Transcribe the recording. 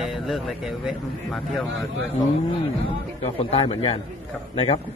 เลิกเลยแกแวะมาเที่ยวมาด้วย ก็คนใต้เหมือนกัน ครับ นะครับ